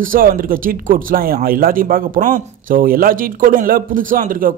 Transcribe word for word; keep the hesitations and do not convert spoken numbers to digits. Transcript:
புதுசாக வந்திருக்க சீட் கோட்ஸ்லாம் எல்லாத்தையும் பார்க்க போகிறோம். ஸோ எல்லா சீட் கோடும் இல்லை, புதுசாக வந்திருக்க.